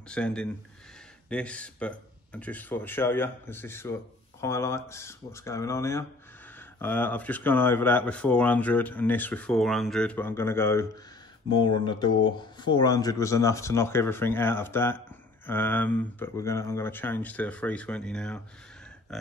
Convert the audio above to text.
Sanding this, but I just thought I'd show you because this sort of highlights what's going on here. I've just gone over that with 400 and this with 400, but I'm going to go more on the door. 400 was enough to knock everything out of that, but I'm going to change to 320 now.